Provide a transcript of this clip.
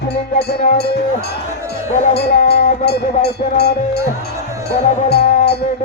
लिंगाच्या नावाने बोला बोला, मर्गबाईच्या नावाने बोला बोला.